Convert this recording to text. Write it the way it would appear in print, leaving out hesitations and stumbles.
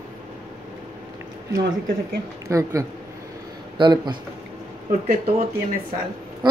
No, así que se quede. Ok. Dale pues. Porque todo tiene sal.